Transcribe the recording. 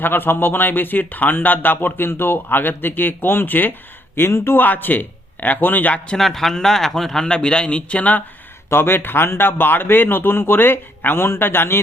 থাকার সম্ভাবনাই বেশি। ঠান্ডার দাপট কিন্তু আগের থেকে কমছে, কিন্তু আছে, এখনই যাচ্ছে না ঠান্ডা, এখনই ঠান্ডা বিদায় নিচ্ছে না। তবে ঠান্ডা বাড়বে নতুন করে, এমনটা জানিয়ে।